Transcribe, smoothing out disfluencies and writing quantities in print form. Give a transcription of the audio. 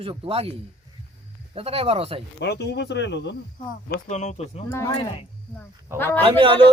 शकतो वाघ आहे. त्याचा काय भरोसा आहे? बाळा, तू उभंच राहिलो होतो ना, बसलो नव्हतंच ना? नाही. आम्ही आलो.